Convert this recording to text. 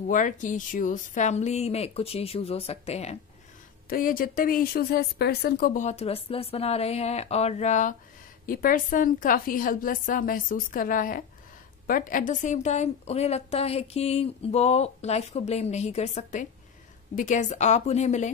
Work issues, family में कुछ issues हो सकते हैं। तो ये जितने भी इश्यूज हैं इस पर्सन को बहुत रेस्टलेस बना रहे हैं और ये पर्सन काफ़ी हेल्पलेस सा महसूस कर रहा है। But at the same time उन्हें लगता है कि वो लाइफ को ब्लेम नहीं कर सकते because आप उन्हें मिले।